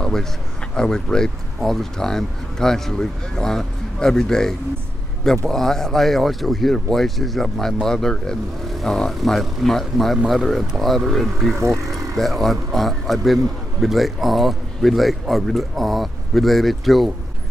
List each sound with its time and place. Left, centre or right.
0.0 s a sound: centre
0.7 s a man's voice: centre
11.6 s vehicle: right
12.2 s a man's voice: centre